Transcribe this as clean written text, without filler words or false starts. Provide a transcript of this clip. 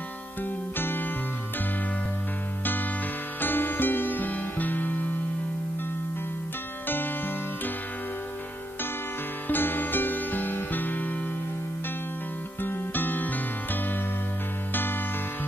(no speech)